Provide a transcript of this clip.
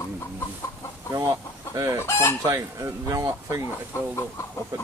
You know what container? You know what thing that he filled up at